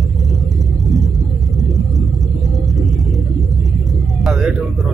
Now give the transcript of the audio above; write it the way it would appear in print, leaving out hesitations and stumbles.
હેઠ ઉતરો.